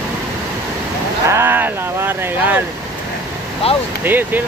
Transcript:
Ah, la va a regar. Sí, sí.